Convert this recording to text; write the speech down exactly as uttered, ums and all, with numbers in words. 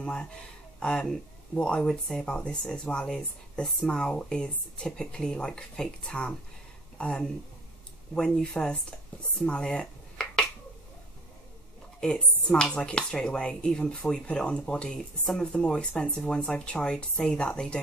Somewhere. Um, what I would say about this as well is the smell is typically like fake tan. Um, when you first smell it, it smells like it straight away, even before you put it on the body. Some of the more expensive ones I've tried say that they don't.